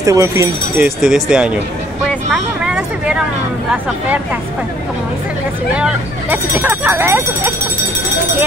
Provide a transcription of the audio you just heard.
Este Buen Fin de este año. Pues más o menos subieron las ofertas, pues como dicen, le subieron a veces. Y